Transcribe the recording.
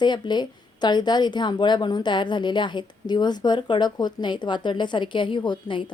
ते आपले जाळीदार इथे आंबोळ्या बनवून तयार झालेल्या आहेत. दिवसभर कडक होत नाहीत, वातडल्यासारख्याही होत नाहीत.